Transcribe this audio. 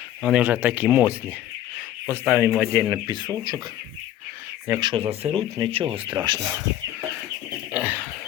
Вони вже такі моцні. Поставимо віддільно пісочок. Якщо засеруть, нічого страшного.